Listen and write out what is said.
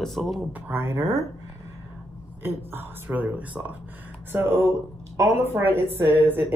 It's a little brighter. It's really, really soft. So on the front, it says it